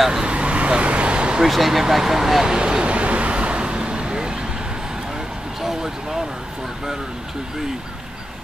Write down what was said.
Out here. So appreciate everybody coming out here too. It's always an honor for a veteran to be